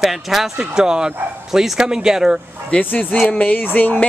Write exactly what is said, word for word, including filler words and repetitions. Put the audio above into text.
Fantastic dog. Please come and get her. This is the amazing